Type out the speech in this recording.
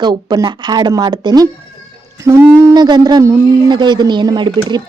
ಉಪ್ಪನ್ನು ಆ್ಯಡ್ ಮಾಡ್ತೇನೆ. ನುಣ್ಣಗಂದ್ರೆ ನುಣ್ಣಗೆ ಇದನ್ನ ಏನು ಮಾಡಿಬಿಡ್ರಿ.